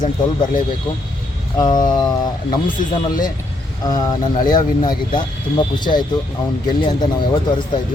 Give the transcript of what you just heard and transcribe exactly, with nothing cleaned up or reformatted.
Twelve ಬರಲೇಬೇಕು. ನಮ್ಮ ಸೀಸನಲ್ಲಿ ನನ್ನ ಅಳಿಯ ವಿನ್ ಆಗಿದ್ದ, ತುಂಬ ಖುಷಿ ಆಯಿತು. ಅವ್ನು ಗೆಲ್ಲಿ ಅಂತ ನಾವು ಯಾವತ್ತೂ ಹರಸ್ತಾ ಇದ್ವಿ.